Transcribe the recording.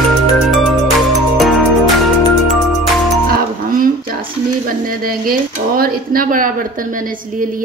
अब हम चाशनी बनने देंगे और इतना बड़ा बर्तन मैंने इसलिए लिया।